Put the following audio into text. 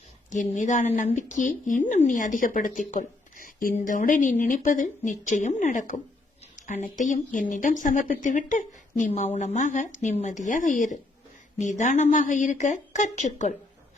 என் மீதான நம்பிக்கையை இன்னும் நீ அதிகப்படுத்திக் கொள். இந்த நொடி நீ நினைப்பது நிச்சயம் நடக்கும். அனைத்தையும் என்னிடம் சமர்ப்பித்துவிட்டு நீ மௌனமாக நிம்மதியாக இரு. நிதானமாக இருக்க கற்றுக்கொள்.